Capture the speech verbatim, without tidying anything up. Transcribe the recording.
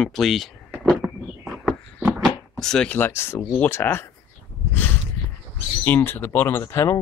Simply circulates the water into the bottom of the panel.